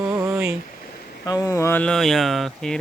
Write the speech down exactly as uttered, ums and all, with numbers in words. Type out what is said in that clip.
আউয়াল আখির।